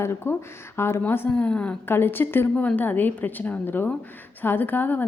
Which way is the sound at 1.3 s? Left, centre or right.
Centre.